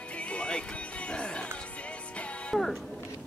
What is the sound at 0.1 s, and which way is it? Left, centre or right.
Music, left.